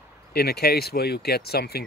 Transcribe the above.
In a case where you get something